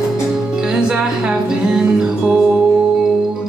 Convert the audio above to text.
'Cause I have been holding.